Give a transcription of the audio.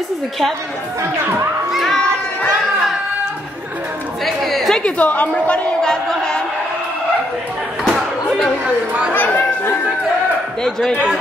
This is a caviar. Take it. Take it, so I'm recording you guys. Go ahead. They drinking.